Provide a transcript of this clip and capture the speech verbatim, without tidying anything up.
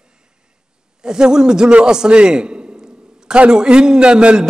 هذا هو المدلول الأصلي. قالوا إنما.